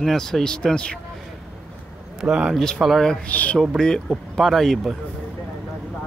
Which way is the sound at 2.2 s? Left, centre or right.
Centre.